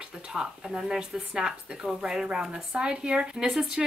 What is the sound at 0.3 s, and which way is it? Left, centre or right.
A woman's voice, centre.